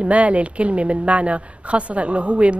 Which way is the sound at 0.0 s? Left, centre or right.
Right.